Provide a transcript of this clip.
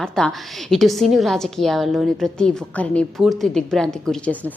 వార్త ఇటు సినీ రాజకీయాల్లోని ప్రతి ఒక్కరిని పూర్తి దిగ్భ్రాంతికి గురిచేసిన.